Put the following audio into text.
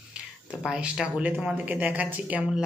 তো পায়েসটা হলে তোমাদেরকে দেখাচ্ছি কেমন।